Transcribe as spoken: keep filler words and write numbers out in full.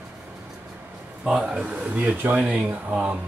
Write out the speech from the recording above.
Uh, the adjoining, um,